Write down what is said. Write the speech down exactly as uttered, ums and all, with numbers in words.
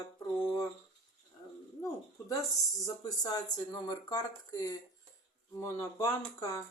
Про е, ну, куди записатися, номер картки, Монобанка.